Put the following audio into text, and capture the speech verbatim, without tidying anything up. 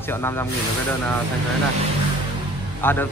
Triệu năm trăm nghìn cái đơn thay thế này. À, đơn.